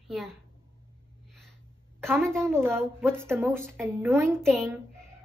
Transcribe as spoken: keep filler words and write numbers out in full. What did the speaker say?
Yeah. Comment down below what's the most annoying thing.